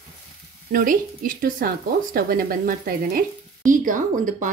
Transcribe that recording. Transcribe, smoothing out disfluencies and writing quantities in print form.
ನೋಡಿ, ಇಷ್ಟು ಸಾಕು. ಸ್ಟವನ್ನು ಬಂದ್ ಮಾಡ್ತಾ ಇದ್ದೇನೆ. ಈಗ ಒಂದು